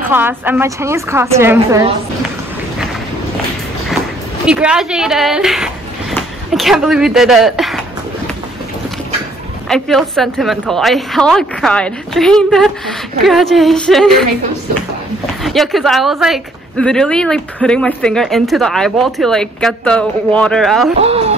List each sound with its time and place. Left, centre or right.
0.1 s a woman's voice: centre
4.5 s speech: centre
9.7 s speech: centre
15.4 s speech: centre
21.0 s speech: right